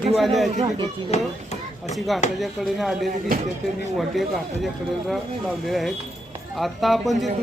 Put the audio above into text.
वाले आहे ती फक्त अशी घाटाच्या कडेने आलेली दिसते. त्यांनी वाटे घाटाच्या कडेला लावलेले आहेत. आता आपण जे.